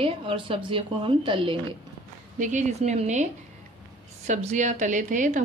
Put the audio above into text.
और सब्जियों को हम तल लेंगे। देखिए जिसमें हमने सब्जियां तले थे तो।